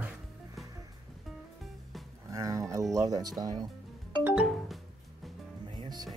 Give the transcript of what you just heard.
Wow, I love that style. May I say.